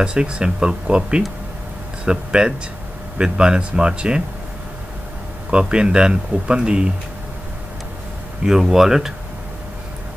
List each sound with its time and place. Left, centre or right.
0.0 s speech: centre
5.5 s speech: centre
8.5 s speech: centre